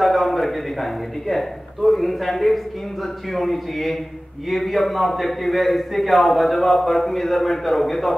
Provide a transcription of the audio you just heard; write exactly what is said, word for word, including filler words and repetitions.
काम करके दिखाएंगे, ठीक है। तो इंसेंटिव स्कीम्स अच्छी होनी चाहिए, ये भी अपना ऑब्जेक्टिव है। इससे क्या होगा, जब आप वर्क मेजरमेंट करोगे तो।